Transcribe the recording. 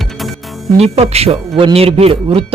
निपक्ष व निर्भीड वृत्त.